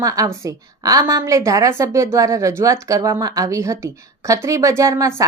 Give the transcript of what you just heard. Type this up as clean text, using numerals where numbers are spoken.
આવશે. આ મામલે ધારાસભ્ય દ્વારા રજૂઆત કરવામાં આવી હતી. ખત્રી બજારમાં.